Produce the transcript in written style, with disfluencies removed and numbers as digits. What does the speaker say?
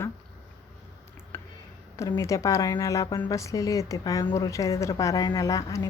तर मी त्या पारायणाला पण बसलेली होते, गुरुचरित्र पारायणाला. आणि.